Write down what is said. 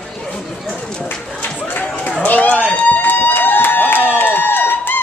All right. Uh-oh.